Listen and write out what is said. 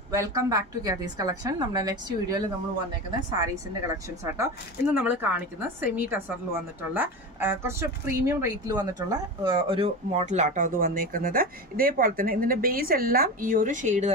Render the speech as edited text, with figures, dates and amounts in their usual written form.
Welcome back to Kathy's Collection. നമ്മുടെ next വീഡിയോയിൽ നമ്മൾ വന്നേക്കുന്ന സാരീസിന്റെ കളക്ഷൻസ് ആട്ടോ. ഇന്ന് നമ്മൾ കാണിക്കുന്ന സെമി ടസറിൽ വന്നിട്ടുള്ള കുറച്ച് പ്രീമിയം റേറ്റിൽ വന്നിട്ടുള്ള ഒരു മോഡലാട്ടോ അത് വന്നേക്കുന്നത്. ഇതേപോലെ തന്നെ ഇതിന്റെ ബേസ് എല്ലാം ഈ ഒരു ഷെയ്ഡ്.